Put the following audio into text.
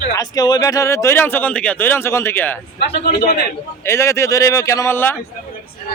আজকে ওই ব্যাটারে দৈরাংশ কোন থেকে, দৈরাংশ কোন থেকে, এই জায়গা থেকে দৈরে কেন মারলা?